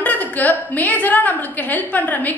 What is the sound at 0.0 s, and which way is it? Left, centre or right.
A woman's voice, left.